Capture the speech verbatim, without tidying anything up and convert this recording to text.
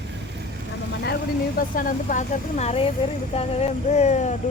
நம்ம Mannargudi new bus stand வந்து பார்க்கறதுக்கு நிறைய பேர் இதுக்காகவே வந்து.